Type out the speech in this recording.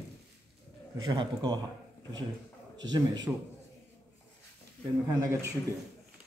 可是还不够好，就是只是美术，给你们看那个区别。